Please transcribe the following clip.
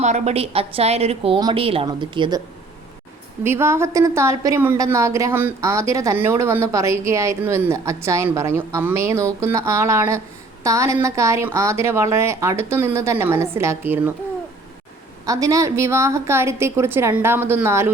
മറുപടി അച്ചായൻ ഒരു കോമഡിയിലാണ് ഒതുക്കിയത്. വിവാഹത്തിന് താൽപര്യമുണ്ടെന്ന ആഗ്രഹം ആതിര തന്നോട് വന്ന് പറയുകയായിരുന്നുവെന്ന് അച്ചായൻ പറഞ്ഞു. അമ്മയെ നോക്കുന്ന ആളാണ് താൻ എന്ന കാര്യം ആതിര വളരെ അടുത്തുനിന്ന് തന്നെ മനസ്സിലാക്കിയിരുന്നു. അതിനാൽ വിവാഹക്കാര്യത്തെക്കുറിച്ച് രണ്ടാമതൊന്ന്.